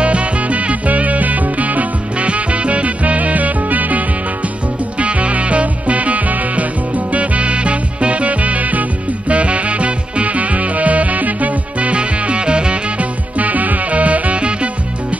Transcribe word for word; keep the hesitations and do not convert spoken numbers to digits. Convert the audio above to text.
(no speech)